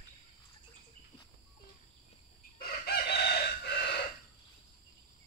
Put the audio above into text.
(no speech)